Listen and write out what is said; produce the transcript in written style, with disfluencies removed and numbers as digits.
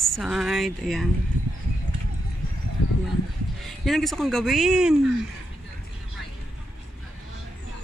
Side, ayan. Ayan. Yan ang gusto kong gawin.